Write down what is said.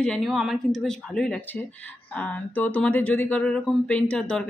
জানিও, আমার কিন্তু বেশ ভালোই লাগছে। তো তোমাদের যদি কারো এরকম পেন্টার দরকার।